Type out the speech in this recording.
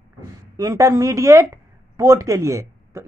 Intermediate port के लिए। तो।